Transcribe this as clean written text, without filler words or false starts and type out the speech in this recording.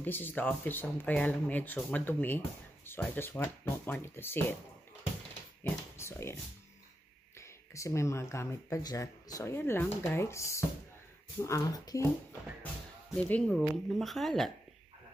This is the office room, kaya lang medyo madumi. So, I just don't want you to see it. Yan. So, ayan. Kasi may mga gamit pa dyan. So, ayan lang, guys. Ang aking living room na makalat.